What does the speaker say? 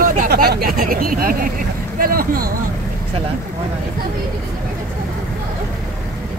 Dapat, gagi. Dalawang hawak. Isa lang? Okay na.